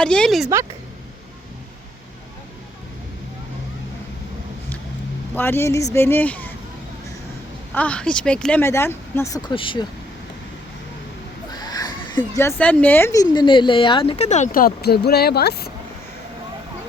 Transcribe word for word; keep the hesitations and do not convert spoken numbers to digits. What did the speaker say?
Arieliz bak. Bu Arieliz beni ah hiç beklemeden nasıl koşuyor. Ya sen neye bindin öyle ya? Ne kadar tatlı. Buraya bas.